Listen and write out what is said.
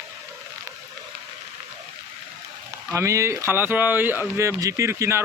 আমি খালাছড়া ওই যে জিপির কিনার।